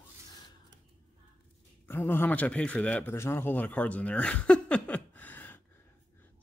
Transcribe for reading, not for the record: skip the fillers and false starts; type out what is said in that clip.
I don't know how much I paid for that, but there's not a whole lot of cards in there.